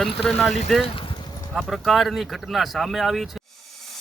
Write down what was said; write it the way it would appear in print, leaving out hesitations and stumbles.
તંત્રના લીધે આ પ્રકારની ઘટના સામે આવી છે.